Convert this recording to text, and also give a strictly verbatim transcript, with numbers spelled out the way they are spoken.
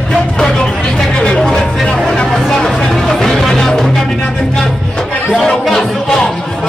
Yo juego, este que de poder será una pasada. Por caminar descalzo, calle solo caso, oh.